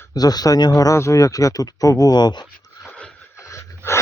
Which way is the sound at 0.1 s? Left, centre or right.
Left.